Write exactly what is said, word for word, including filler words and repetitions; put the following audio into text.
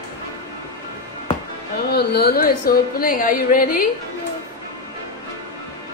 Oh, Lolo, it's opening. Are you ready? Yes.